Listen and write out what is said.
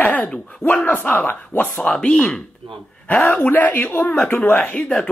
هادوا والنصارى والصابين. هؤلاء أمة واحدة.